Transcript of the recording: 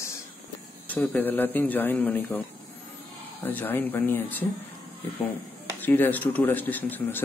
So இப்போ இது எல்லாத்தையும் ஜாயின் பண்ணிக்கோங்க. அது ஜாயின் பண்ணியாச்சு. இப்போ 3 dash to 2 dash distance measure.